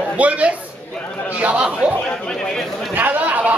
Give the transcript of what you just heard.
Vuelves y abajo, nada, abajo.